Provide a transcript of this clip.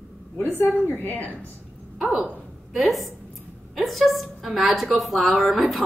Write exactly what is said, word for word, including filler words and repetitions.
What is that in your hand? Oh, this? It's just a magical flower in my